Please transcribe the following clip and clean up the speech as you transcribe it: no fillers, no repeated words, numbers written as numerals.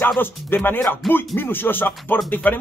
De manera muy minuciosa por diferentes.